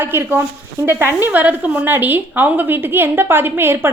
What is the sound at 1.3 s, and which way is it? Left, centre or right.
A woman's voice, right.